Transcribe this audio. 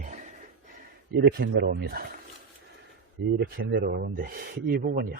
이렇게 내려옵니다. 이렇게 내려오는데 이 부분이.